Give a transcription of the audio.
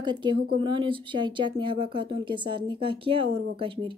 वक्त के हुक्मरान यूसुफ शाही चक ने हबा खातून के साथ निकाह किया और वो कश्मीर।